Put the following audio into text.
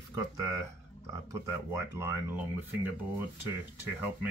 I put that white line along the fingerboard to help me.